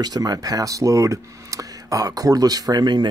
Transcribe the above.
To my Paslode cordless framing.